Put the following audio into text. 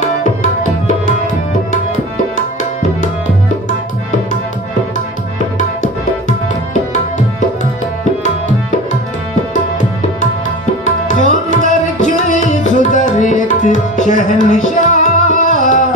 सुंदर सुधर एक शहनशाह।